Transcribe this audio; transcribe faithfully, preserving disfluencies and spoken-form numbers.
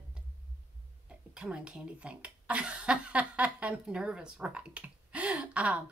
Come on, Candy, think. I'm a nervous wreck. Um,